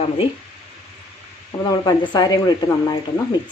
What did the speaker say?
മതി. അപ്പോൾ നമ്മൾ പഞ്ചസാരയും കൂടി ഇട്ട് നന്നായിട്ടൊന്ന് മിക്സ്.